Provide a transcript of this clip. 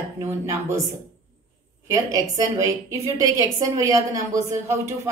Numbers. Here x and y. If you take x and y are the numbers, how to find?